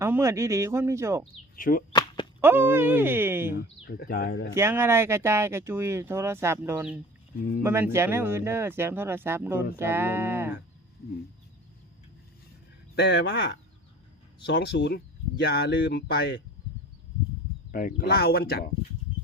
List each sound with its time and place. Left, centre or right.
0.0 s speech: centre
1.5 s speech: left
1.9 s a sound: centre
2.4 s speech: centre
3.5 s speech: left
4.5 s speech: centre
13.0 s speech: left
17.7 s speech: left